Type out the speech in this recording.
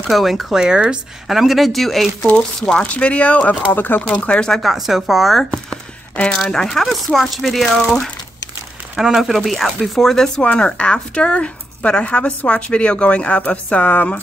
Coco and Claire's, and I'm gonna do a full swatch video of all the Coco and Claire's I've got so far. And I have a swatch video, I don't know if it'll be up before this one or after, but I have a swatch video going up of some